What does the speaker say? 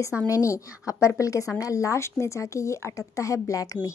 सामने नहीं, हाँ पर्पल के सामने, लास्ट में जाके ये अटकता है ब्लैक में।